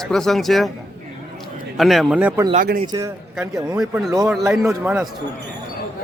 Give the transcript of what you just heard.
પ્રસંગ છે અને મને પણ લાગણી છે, કારણ કે હું પણ લોઅર લાઈનનો જ માણસ છું.